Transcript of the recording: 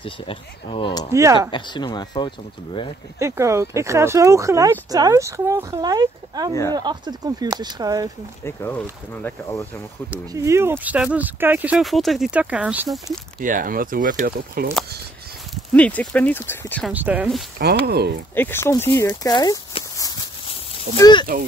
Het is echt, oh, ik heb echt zin om mijn foto's allemaal te bewerken. Ik ook. Ik ga zo gelijk thuis, gewoon gelijk achter de computer schuiven. Ik ook. En dan lekker alles helemaal goed doen. Als je hierop staat, dan kijk je zo vol tegen die takken aan, snap je? Ja, en hoe heb je dat opgelost? Niet, ik ben niet op de fiets gaan staan. Oh. Ik stond hier, kijk. Oh, maar zo.